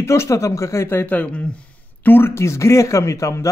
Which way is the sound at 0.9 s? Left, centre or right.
Left.